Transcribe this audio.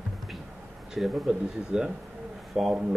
P. சரியாப்பா? இப்போ this is the formula.